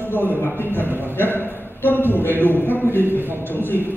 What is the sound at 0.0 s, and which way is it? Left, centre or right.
A man's voice, left.